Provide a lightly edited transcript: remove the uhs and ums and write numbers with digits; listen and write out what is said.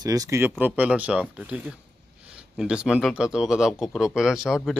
इसकी ये propeller shaft है, ठीक है। डिसमेंटल करते वक्त आपको प्रोपेलर शाफ्ट भी।